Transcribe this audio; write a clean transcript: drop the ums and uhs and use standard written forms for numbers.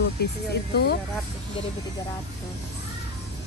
Pieces itu 3.300.